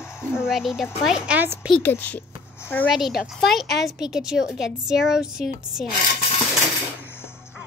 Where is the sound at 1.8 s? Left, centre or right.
Left.